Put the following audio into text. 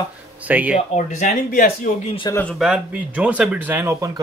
सही है। और डिजाइनिंग भी ऐसी होगी इंशाल्लाह जुबैर भी जोन सा भी डिजाइन ओपन।